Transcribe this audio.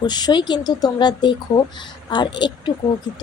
অবশ্যই কিন্তু তোমরা দেখো, আর একটুকুও কিন্তু।